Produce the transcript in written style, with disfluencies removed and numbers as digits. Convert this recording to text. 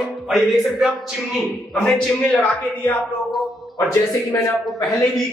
और ये देख सकते हो आप चिमनी, हमने चिमनी लगा के दिया आप लोगों को। और जैसे कि मैंने आपको पहले भी